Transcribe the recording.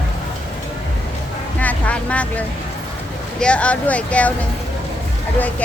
น่าทานมากเลย เดี๋ยวเอาด้วยแก้วหนึ่งเอาด้วยแก้ว.